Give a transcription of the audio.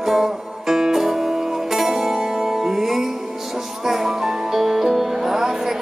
Ίσως φταίει.